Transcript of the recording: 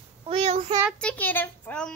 We'll have to get it from